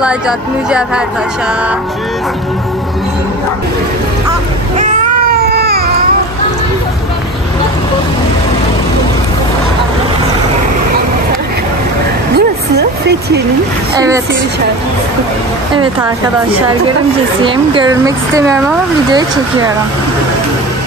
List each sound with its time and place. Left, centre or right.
0.7 s speech: centre
5.5 s baby cry: right
12.4 s a sound: right
17.4 s speech: centre